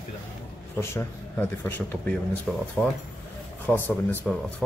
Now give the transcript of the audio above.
فرشة، هذه فرشة طبية بالنسبة للأطفال، خاصة بالنسبة للأطفال.